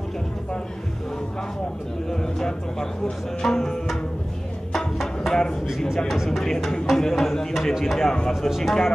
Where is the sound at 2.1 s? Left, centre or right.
Centre.